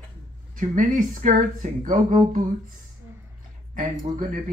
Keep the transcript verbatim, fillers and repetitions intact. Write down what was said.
To mini skirts and go-go boots, and we're gonna be.